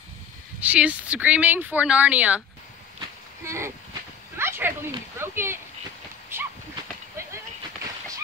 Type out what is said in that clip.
She's screaming for Narnia. My trampoline, you broke it. Wait, wait, wait.